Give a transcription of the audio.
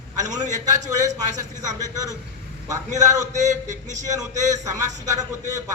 आणि म्हणून एकाच वेळेस बाळशास्त्री जांभेकर बातमीदार होते, टेक्निशियन होते, समाजसुधारक होते.